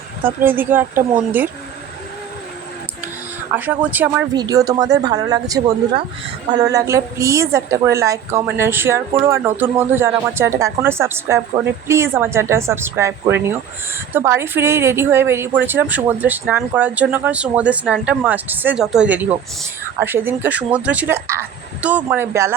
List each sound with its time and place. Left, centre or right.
0.2 s speech: centre
3.5 s speech: centre